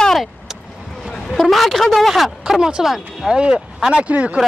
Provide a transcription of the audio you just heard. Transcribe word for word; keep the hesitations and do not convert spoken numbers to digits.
War maxaa ka qaldan waxa kor mootadan? Ay, anaa keliga kor.